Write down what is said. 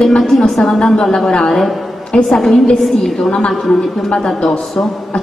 Del mattino stava andando a lavorare, è stato investito, una macchina gli è piombata addosso a